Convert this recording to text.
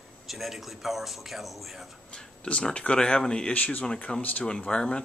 genetically powerful cattle we have. Does North Dakota have any issues when it comes to environment?